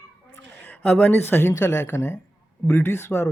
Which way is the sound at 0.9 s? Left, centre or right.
Centre.